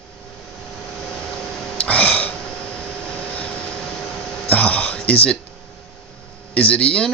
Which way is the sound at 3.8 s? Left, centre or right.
Centre.